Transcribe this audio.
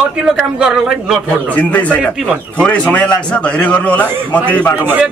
गतिलो काम गर्नलाई नछोड्नु, चिन्तै छैन, थोरै समय लाग्छ, धैर्य गर्नु होला, म त्यही बाटोमा।